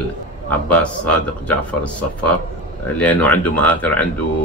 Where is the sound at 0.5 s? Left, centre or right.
Centre.